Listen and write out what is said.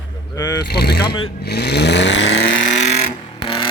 Spotykamy.